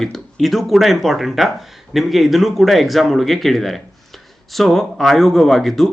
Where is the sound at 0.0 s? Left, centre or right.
Centre.